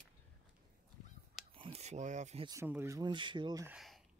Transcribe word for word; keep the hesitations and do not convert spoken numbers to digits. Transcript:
Fly off and hit somebody's windshield.